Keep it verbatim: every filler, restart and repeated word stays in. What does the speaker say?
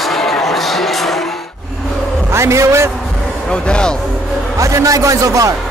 I'm here with Rodel. How's your night going so far?